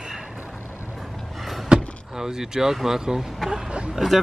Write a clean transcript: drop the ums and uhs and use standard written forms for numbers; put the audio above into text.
How was your jog, Michael?